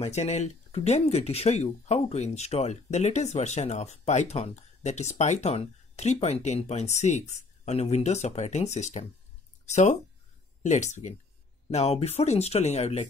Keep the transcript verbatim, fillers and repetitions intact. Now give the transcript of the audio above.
My channel. Today I'm going to show you how to install the latest version of Python, that is Python three point ten point six on a Windows operating system. So let's begin. Now before installing, I would like